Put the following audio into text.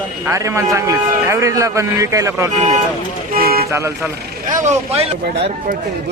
अरे मन चांगलेच, ॲव्हरेजला पण विकायला प्रॉब्लेम नाही. ठीक आहे, चालेल, चला. डायरेक्ट.